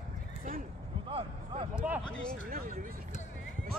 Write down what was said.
Seni. Nežaidžiu visiškai.